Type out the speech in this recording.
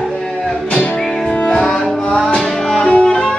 There, please bat my eye.